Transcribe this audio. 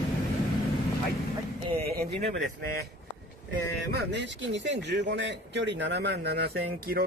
はい、エンジンルームですね。まあ、年式2015年、距離7万7000キロ。